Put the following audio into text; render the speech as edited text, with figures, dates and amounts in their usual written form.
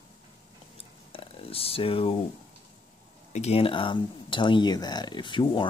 So again, I'm telling you that if you are